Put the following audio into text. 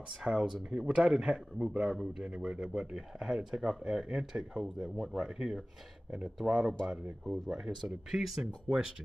Housing here, which I didn't have to remove, but I removed it anyway. But I had to take off the air intake hose that went right here and the throttle body that goes right here. So the piece in question.